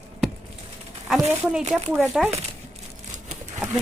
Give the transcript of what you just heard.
আমি এখন এটা পুরাটা আপনার।